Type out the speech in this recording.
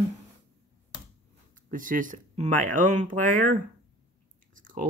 This is my own player. It's cool.